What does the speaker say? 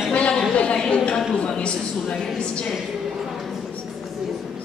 Ngempela ngempela yini uxanduva ngesiZulu? Ake nisitshele.